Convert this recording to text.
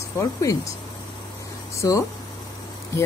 For quint. So here.